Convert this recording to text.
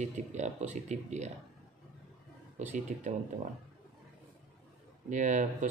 Positif ya, positif dia. Positif teman-teman. Dia.